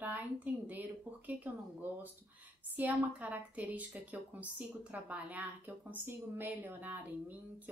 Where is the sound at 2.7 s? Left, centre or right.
Right.